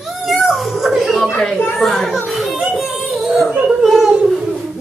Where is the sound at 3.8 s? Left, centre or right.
Centre.